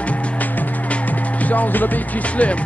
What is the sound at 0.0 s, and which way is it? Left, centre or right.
Music, left.